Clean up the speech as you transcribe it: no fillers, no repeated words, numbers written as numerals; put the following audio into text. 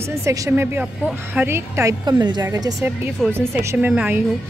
Frozen section में भी आपको हर एक टाइप का मिल जाएगा। जैसे अब ये फ्रोज़न सेक्शन में मैं आई हूँ।